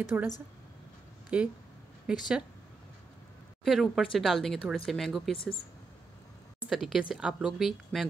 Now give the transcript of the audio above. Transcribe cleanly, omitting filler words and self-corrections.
थोड़ा सा ये मिक्सचर, फिर ऊपर से डाल देंगे थोड़े से मैंगो पीसेस। इस तरीके से आप लोग भी मैंगो।